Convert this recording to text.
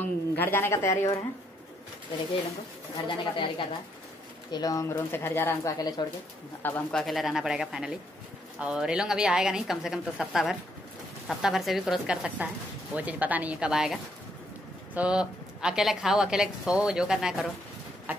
घर जाने का तैयारी हो रहा है। तो देखिए ये लोग को घर जाने का तैयारी कर रहा है। ये लोग रूम से घर जा रहा है हमको अकेले छोड़ के। अब हमको अकेले रहना पड़ेगा फाइनली। और ये लोग अभी आएगा नहीं, कम से कम तो सप्ताह भर से भी क्रॉस कर सकता है, वो चीज़ पता नहीं है कब आएगा। तो अकेले खाओ, अकेले सो, जो करना है करो।